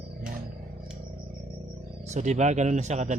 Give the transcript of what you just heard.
Yan. So, di ba, ganun na siya kadali.